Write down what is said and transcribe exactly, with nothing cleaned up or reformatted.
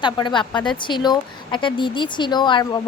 তারপরে বাপ্পাদা ছিল, একটা দিদি ছিল আর।